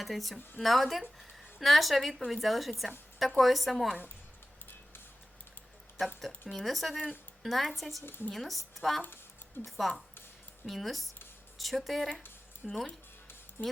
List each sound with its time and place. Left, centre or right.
0.0 s speech: centre
6.5 s speech: centre
13.6 s speech: left